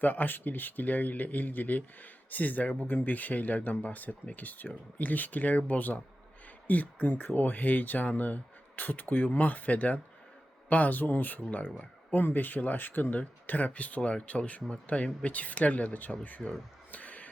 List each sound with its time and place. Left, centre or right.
0.0 s speech: left
16.9 s music: left